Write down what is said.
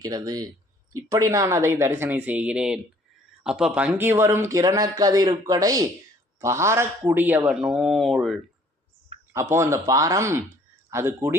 இருக்கிறது. இப்படி நான் அதை தரிசனை செய்கிறேன். அப்ப பங்கி வரும் கிரணக்கதிருக்கடை பாரக்கூடியவனோள். அப்போ அந்த பாரம் அது குடி.